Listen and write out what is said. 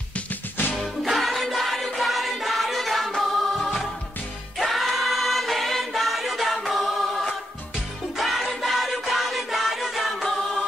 Un calendario, calendario de amor. Calendario de amor. Un calendario, calendario de amor.